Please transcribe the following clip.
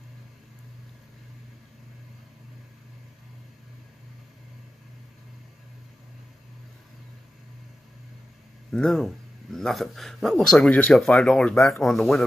No, nothing. That looks like we just got $5 back on the win.